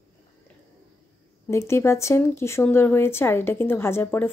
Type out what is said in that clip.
দেখতেই পাচ্ছেন কি সুন্দর হয়েছে। আর এটা কিন্তু ভাজার পরে